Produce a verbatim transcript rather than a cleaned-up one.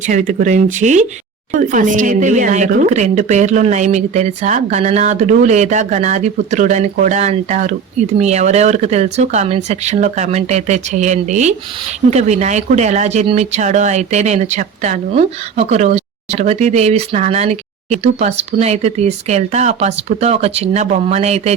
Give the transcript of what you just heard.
చవితి గురించి ఫస్ట్ అయితే వినాయకుడికి రెండు పేర్లు ఉన్నాయి, మీకు తెలుసా? గణనాథుడు లేదా గణాధిపుత్రుడు అని కూడా అంటారు. ఇది మీ ఎవరెవరికి తెలుసు కామెంట్ సెక్షన్లో కామెంట్ అయితే చేయండి. ఇంకా వినాయకుడు ఎలా జన్మించాడో అయితే నేను చెప్తాను. ఒక రోజు పార్వతీదేవి స్నానానికి పసుపును అయితే తీసుకెళ్తా ఆ పసుపుతో ఒక చిన్న బొమ్మనైతే.